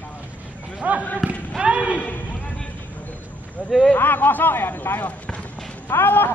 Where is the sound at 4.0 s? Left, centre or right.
Left.